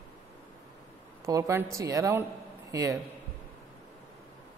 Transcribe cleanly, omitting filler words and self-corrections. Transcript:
4.3 around here.